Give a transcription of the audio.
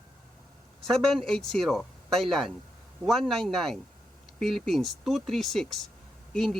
780, Thailand. 199, Philippines. 236, India.